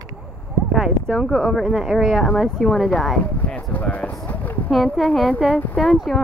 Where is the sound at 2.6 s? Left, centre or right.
Centre.